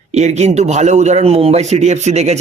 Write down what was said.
এর কিন্তু ভালো উদাহরণ মুম্বাই সিটি এফসি দেখেছে।